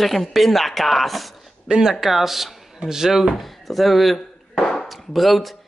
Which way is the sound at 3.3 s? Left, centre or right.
Centre.